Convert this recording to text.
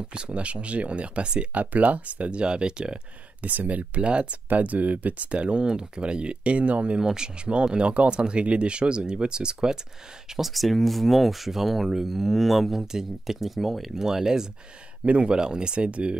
En plus qu'on a changé, on est repassé à plat, c'est-à-dire avec des semelles plates, pas de petits talons, donc voilà, il y a eu énormément de changements. On est encore en train de régler des choses au niveau de ce squat. Je pense que c'est le mouvement où je suis vraiment le moins bon techniquement et le moins à l'aise. Mais donc voilà, on essaye de